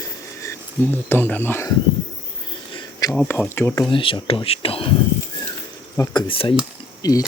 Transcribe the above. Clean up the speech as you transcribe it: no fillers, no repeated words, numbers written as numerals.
Mus taug nram no, tso ob phom cua rau xyov raug tsis raug. Pob kws xav ib.